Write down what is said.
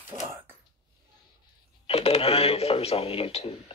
Fuck. Put that video first on YouTube.